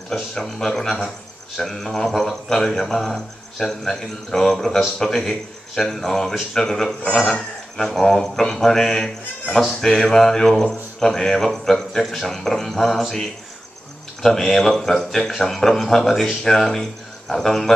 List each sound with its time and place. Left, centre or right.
0.1 s speech: centre
7.1 s a man's voice: left
7.7 s speech: centre
14.2 s speech: centre